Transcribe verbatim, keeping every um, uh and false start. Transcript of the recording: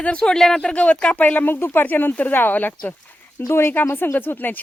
जर सोडल्या ना तर गवत कापायला मग दुपारच्या नंतर जावं लागतं. दोन्ही कामं संगच होत नाही.